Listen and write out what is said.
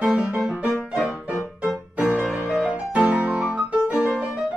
(no speech)